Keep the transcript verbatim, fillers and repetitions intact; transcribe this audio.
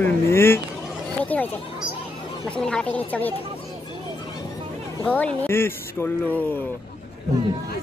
কি হয়েছে? বসন্ত হাওড়া থেকে নিচ্ছে অমিত, গোল মিস করলো।